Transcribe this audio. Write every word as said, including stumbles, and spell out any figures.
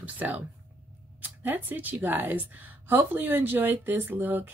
So that's it, you guys. Hopefully you enjoyed this little